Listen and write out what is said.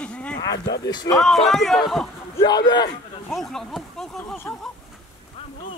Ah, dat is slim. Ja, weg! Hoog, hoog, hoog, hoog, hoog, hoog.